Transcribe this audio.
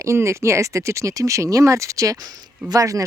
Innych nieestetycznie, tym się nie martwcie. Ważne,